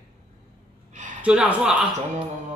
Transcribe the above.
就这样说了啊。中中中。